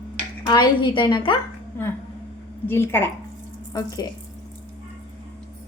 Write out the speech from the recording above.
Oil heat అయినాక జీలకర్ర. Okay.